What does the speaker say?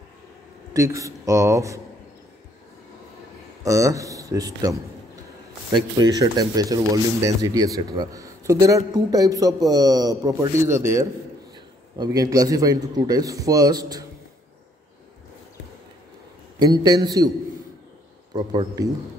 Of a system, like pressure, temperature, volume, density, etc. So there are two types of properties are there. We can classify into two types. First, intensive property.